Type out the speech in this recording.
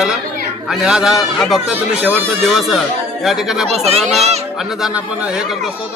आणि आज हा बघता तुम्ही शेवटचा दिवस आहे. या ठिकाणी आपण सर्वांना अन्नदान आपण हे करत असतो.